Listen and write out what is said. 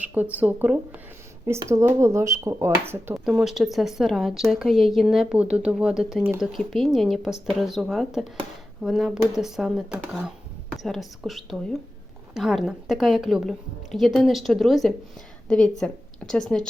Ложку цукру і столову ложку оцету, тому що це сира аджика, я її не буду доводити ні до кипіння, ні пастеризувати. Вона буде саме така. Зараз скуштую. Гарна, така, як люблю. Єдине, що, друзі, дивіться, чесничок.